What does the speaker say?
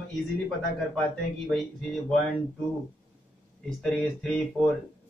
Easily पता कर पाते हैं कि भाई 1 2 इस तरीके से 3 4।